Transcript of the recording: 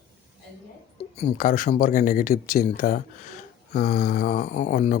কারো সম্পর্কে নেগেটিভ চিন্তা, অন্য।